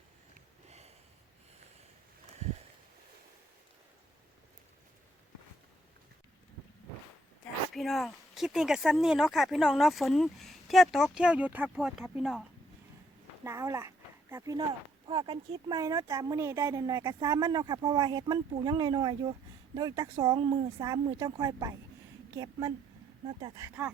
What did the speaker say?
จ้าพี่น้องคลิปนี้กับซ้ำนี่เนาะค่ะพี่น้องเนาะฝนเที่ยวตกเที่ยวหยุดพักโพดค่ะพี่น้อง หนาวล่ะจ้าพี่น้องพอกันคลิปใหม่เนาะจ้ามื้อนี้ได้หน่อยๆกับซ้ำมันเนาะค่ะเพราะว่าเห็ดมันปูยังน้อยๆอยู่เดี๋ยวอีกจัก2 มื้อ3 มื้อจังค่อยไป เก็บมันเนาะจ้ะถ้า